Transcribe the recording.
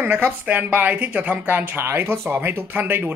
นะครับ standby ที่จะทำการฉายทดสอบให้ทุกท่านได้ดู